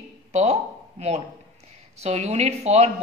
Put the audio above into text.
Per mole. So unit for